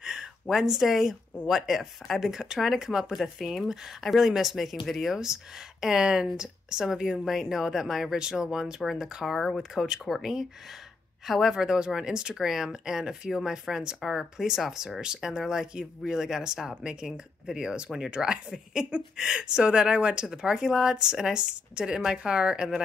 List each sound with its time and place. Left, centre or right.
0.0 s a sound: centre
1.5 s speech: centre
9.2 s speech: centre